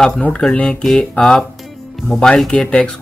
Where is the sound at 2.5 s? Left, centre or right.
Centre.